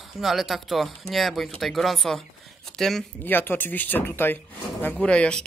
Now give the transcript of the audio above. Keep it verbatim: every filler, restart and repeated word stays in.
No ale tak to nie, bo im tutaj gorąco w tym. Ja to oczywiście tutaj na górę jeszcze.